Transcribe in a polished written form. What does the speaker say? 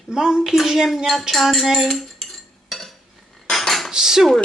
mąki ziemniaczanej, sól.